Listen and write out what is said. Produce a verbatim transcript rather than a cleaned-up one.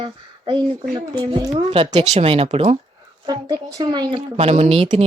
ఆయనకున్న ప్రేమయు ప్రత్యక్షమైనప్పుడు ప్రత్యక్షమైనప్పుడు మనము నీతిని.